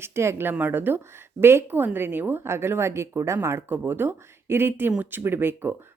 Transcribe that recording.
ಇಷ್ಟೇ ಅಗಲ ಮಾಡೋದು. ಬೇಕು ಅಂದರೆ ನೀವು ಅಗಲವಾಗಿ ಕೂಡ ಮಾಡ್ಕೋಬೋದು. ಈ ರೀತಿ ಮುಚ್ಚಿಬಿಡಬೇಕು.